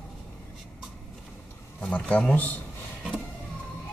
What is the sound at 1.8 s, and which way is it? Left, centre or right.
Speech, centre.